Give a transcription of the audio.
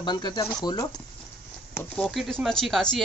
बंद करते हैं, आपको खोलो, और पॉकेट इसमें अच्छी खासी है।